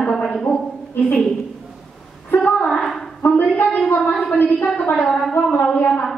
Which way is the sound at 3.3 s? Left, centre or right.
Left.